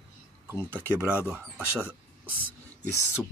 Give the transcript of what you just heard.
Como tá quebrado, ó. Esse